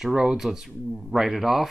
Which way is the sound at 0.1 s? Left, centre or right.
Centre.